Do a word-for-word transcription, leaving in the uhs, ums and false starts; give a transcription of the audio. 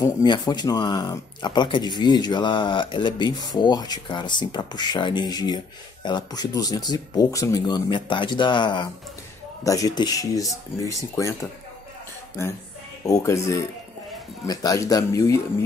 Minha fonte não, a, a placa de vídeo, ela, ela é bem forte, cara, assim, pra puxar energia. Ela puxa duzentos e pouco, se não me engano, metade da, da G T X mil e cinquenta, né? Ou, quer dizer, metade da mil e